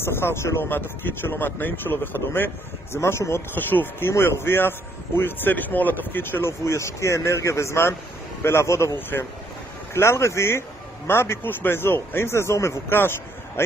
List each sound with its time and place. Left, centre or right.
0.0 s speech: left
3.0 s speech: left
3.5 s speech: left
6.6 s speech: left